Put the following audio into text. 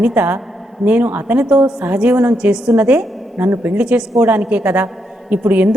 అనిత, నేను అతనితో సహజీవనం చేస్తున్నదే నన్ను పెళ్లి చేసుకోవడానికే కదా, ఇప్పుడు ఎందుకు?